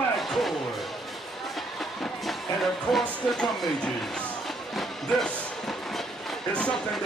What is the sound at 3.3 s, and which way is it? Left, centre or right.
Speech, centre.